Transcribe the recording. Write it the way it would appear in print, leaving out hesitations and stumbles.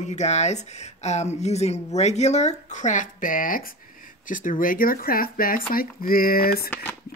You guys, using regular craft bags, just the regular craft bags like this.